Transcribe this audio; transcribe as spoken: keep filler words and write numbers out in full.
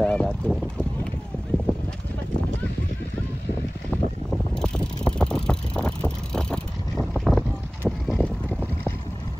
Batu.